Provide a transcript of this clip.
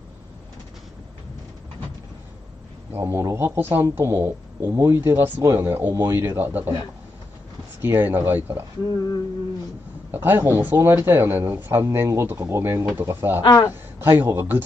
あ、もうロハコさんとも思い出がすごいよね、思い入れが。だから、付き合い長いから。うんうんうん。海保もそうなりたいよね。3年後とか5年後とかさ、あ、海保がぐ